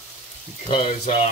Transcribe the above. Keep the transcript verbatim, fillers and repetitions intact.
Because uh,